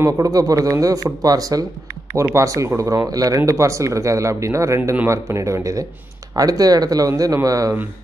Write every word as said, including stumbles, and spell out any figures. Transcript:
நம்ம கொடுக்க போகிறது வந்து ஃபுட் பார்சல், ஒரு பார்சல் கொடுக்குறோம், இல்லை ரெண்டு பார்சல் இருக்குது அதில் அப்படின்னா ரெண்டுன்னு மார்க் பண்ணிட வேண்டியது. அடுத்த இடத்துல வந்து நம்ம.